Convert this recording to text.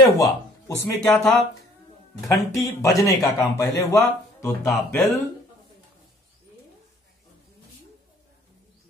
हुआ उसमें क्या था? घंटी बजने का काम पहले हुआ, तो the bell.